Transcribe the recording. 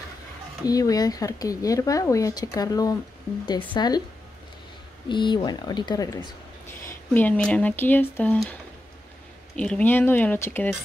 Y voy a dejar que hierva, voy a checarlo de sal. Y bueno, ahorita regreso. Bien, miren, aquí ya está hirviendo, ya lo chequé de